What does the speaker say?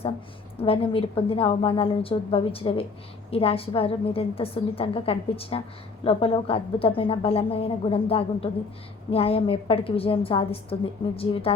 ఇవన్నీ మీరు పొందిన అవమానాల నుంచి ఉద్భవించినవే. ఈ రాశివారు మీరెంత సున్నితంగా కనిపించినా లోపల ఒక అద్భుతమైన బలమైన గుణం దాగుంటుంది. న్యాయం ఎప్పటికీ విజయం సాధిస్తుంది. మీ జీవితాన్ని.